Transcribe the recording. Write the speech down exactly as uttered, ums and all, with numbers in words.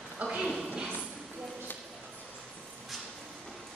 Okay, yes.